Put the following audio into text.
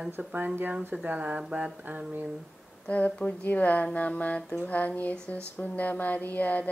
Dan sepanjang segala abad. Amin. Terpujilah nama Tuhan Yesus, Bunda Maria.